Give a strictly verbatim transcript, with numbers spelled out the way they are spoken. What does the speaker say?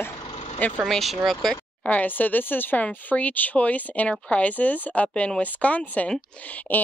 Information real quick. All right, so this is from Free Choice Enterprises up in Wisconsin.